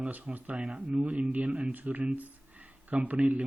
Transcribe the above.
సంస్థ అయిన new Indian insurance company.